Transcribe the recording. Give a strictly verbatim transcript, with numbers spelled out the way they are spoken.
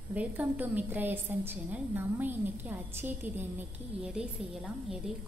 Welcome to Mithra S M channel. நம்ம இன்னைக்கு அட்சய திதி அன்னைக்கு எதை செய்யலாம், எதை